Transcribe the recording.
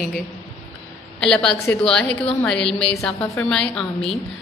अल्लाह पाक से दुआ है कि वो हमारे इल्म में इजाफ़ा फ़रमाए, आमीन।